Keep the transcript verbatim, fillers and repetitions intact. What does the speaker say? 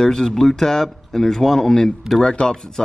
There's his blue tab, and there's one on the direct opposite side.